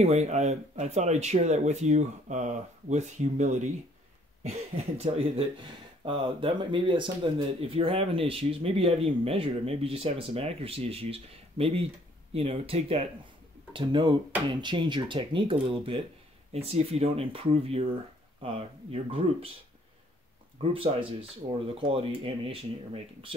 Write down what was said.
Anyway, I thought I'd share that with you with humility and tell you that maybe that's something that if you're having issues, maybe you haven't even measured it, maybe you're just having some accuracy issues, maybe, you know, take that to note and change your technique a little bit and see if you don't improve your group sizes, or the quality ammunition you're making.